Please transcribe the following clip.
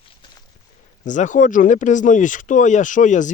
Заходжу, не признаюсь, хто я, що я,